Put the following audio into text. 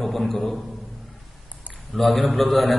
Open करू. Log in उपलब्ध झाल्यानंतर.